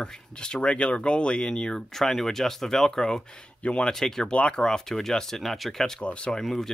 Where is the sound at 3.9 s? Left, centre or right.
Centre.